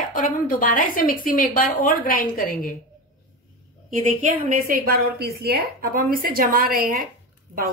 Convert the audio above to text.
और अब हम दोबारा इसे मिक्सी में एक बार और ग्राइंड करेंगे। ये देखिए, हमने इसे एक बार और पीस लिया है। अब हम इसे जमा रहे हैं बाउल।